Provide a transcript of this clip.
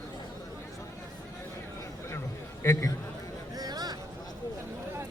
1.